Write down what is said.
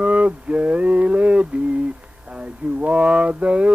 J lady, as you are they.